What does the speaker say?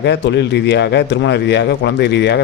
தொழில் ரீதியாக, திருமண ரீதியாக, குழந்தை ரீதியாக.